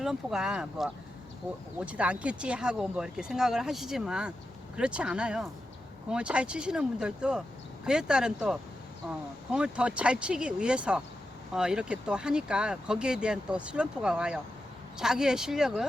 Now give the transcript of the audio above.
슬럼프가 뭐 오지도 않겠지 하고 뭐 이렇게 생각을 하시지만 그렇지 않아요. 공을 잘 치시는 분들도 그에 따른 또 공을 더 잘 치기 위해서 이렇게 또 하니까 거기에 대한 또 슬럼프가 와요. 자기의 실력은.